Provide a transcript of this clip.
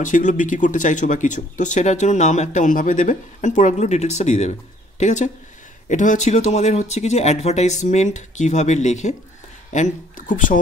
সেগুলো বিক্রি করতে চাইছো বা কিছু, তো সেটার জন্য নাম একটা অন্যভাবে দেবে অ্যান্ড প্রোডাক্টগুলো ডিটেলসটা দিয়ে দেবে, ঠিক আছে? এটা ছিল তোমাদের হচ্ছে কি যে অ্যাডভার্টাইজমেন্ট কীভাবে লেখে অ্যান্ড খুব সহজ।